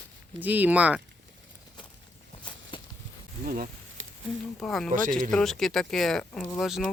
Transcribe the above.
Діма. Ну да. Ну, погано, бачиш, Пошевелили. Трошки таке влажно.